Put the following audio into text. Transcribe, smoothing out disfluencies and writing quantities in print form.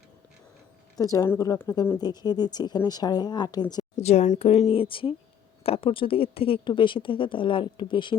তো জয়েন্টগুলো আপনাকে আমি দেখিয়ে দিচ্ছি। এখানে 8.5 ইঞ্চি জয়েন্ট করে নিয়েছি। কাপড় যদি এর থেকে একটু বেশি থাকে তাহলে আর একটু বেশি।